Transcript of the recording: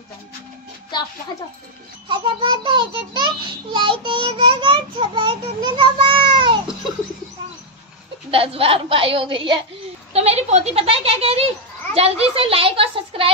जाओ वहाँ जाओ। 10 बार बाय हो गई है। तो मेरी पोती पता है क्या कह रही, जल्दी से लाइक और सब्सक्राइब।